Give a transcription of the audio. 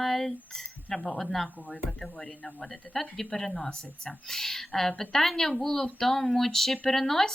Треба однакової категорії наводити, так, тоді переноситься. Питання було в тому, чи переноситься.